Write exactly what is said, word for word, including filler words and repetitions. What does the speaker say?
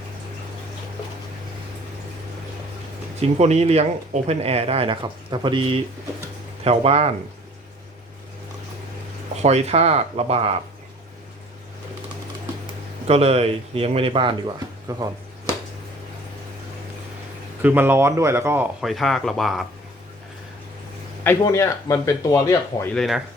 จริงพวกนี้เลี้ยง Open Air ได้นะครับ แต่พอดีแถวบ้าน หอยทากระบาด ก็เลยเลี้ยงไว้ในบ้านดีกว่าก็ก่อน คือมันร้อนด้วยแล้วก็หอยทากระบาด ไอ้พวกเนี้ยมันเป็นตัวเรียกหอยเลยนะ